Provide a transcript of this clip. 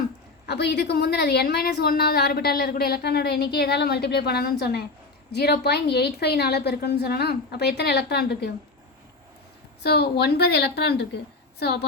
அப்போ இதுக்கு முந்தினது என் மைனஸ் ஒன்னாவது ஆர்பிட்டாலில் இருக்கக்கூடிய எலக்ட்ரானோட எண்ணிக்கை எதால் மல்டிப்ளை பண்ணணும்னு சொன்னேன்? 0.85னால பெருக்கணும்னு சொன்னேன்னா, அப்போ எத்தனை எலக்ட்ரான் இருக்குது? ஸோ 9 எலக்ட்ரான் இருக்குது. ஸோ அப்போ